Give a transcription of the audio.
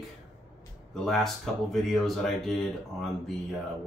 The last couple videos that I did on the